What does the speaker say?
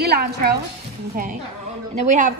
Cilantro, okay. And then we have